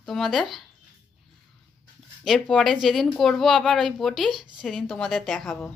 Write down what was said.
তোমাদের। এরপরে যেদিন করব আবার ওই বটি, সেদিন তোমাদের দেখাবো।